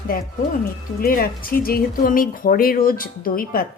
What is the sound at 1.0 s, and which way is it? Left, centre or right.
Speech, left.